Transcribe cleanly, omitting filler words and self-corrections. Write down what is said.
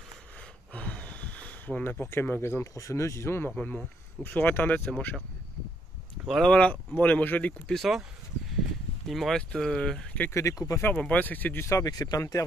Dans n'importe quel magasin de tronçonneuse, ils ont normalement. Ou sur internet, c'est moins cher. Voilà, voilà. Bon, allez, moi je vais découper ça. Il me reste quelques découpes à faire. Bon, bref, c'est que c'est du sable et que c'est plein de terre.